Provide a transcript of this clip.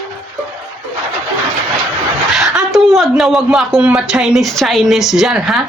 At huwag na huwag mo akong ma-Chinese-Chinese dyan, ha?